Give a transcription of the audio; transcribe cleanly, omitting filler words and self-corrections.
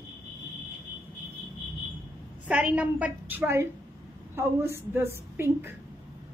Saree number 12. How is this pink?